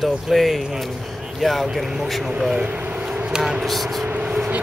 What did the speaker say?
They'll play and yeah, I'll get emotional, but nah, I'm just.